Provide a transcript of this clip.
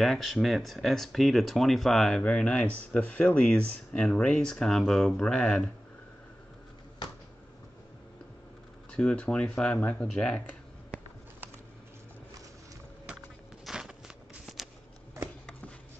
Jack Schmidt, SP to 25. Very nice. The Phillies and Rays combo, Brad. 2 of 25, Michael Jack.